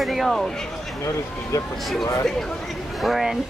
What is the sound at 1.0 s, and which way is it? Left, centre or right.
Speech, left.